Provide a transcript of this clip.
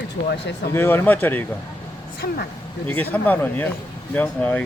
좋아하셔서 이거 얼마짜리 이거? 3만 원. 이게 3만 원이에요? 네.